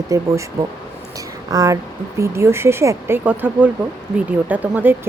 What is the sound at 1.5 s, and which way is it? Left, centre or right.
A woman's voice, centre.